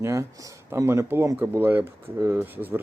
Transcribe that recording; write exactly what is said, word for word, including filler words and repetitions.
Дня. Там в мене поломка була, я б е, звертався.